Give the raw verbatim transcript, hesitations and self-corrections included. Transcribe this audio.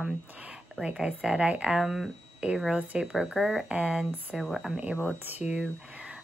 Um, like I said, I am a real estate broker, and so I'm able to